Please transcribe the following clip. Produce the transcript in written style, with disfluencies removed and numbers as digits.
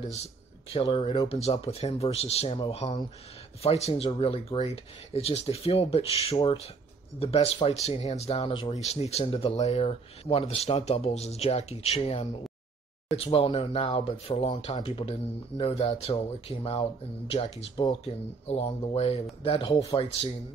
Is killer. It opens up with him versus Sammo Hung. The fight scenes are really great. It's just they feel a bit short. The best fight scene, hands down, is where he sneaks into the lair. One of the stunt doubles is Jackie Chan. It's well known now, but for a long time people didn't know that till it came out in Jackie's book and along the way. That whole fight scene.